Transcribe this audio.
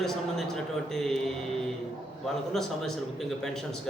సంబంధించినటువంటి వాళ్ళకున్న సమస్యలు, ముఖ్యంగా పెన్షన్స్.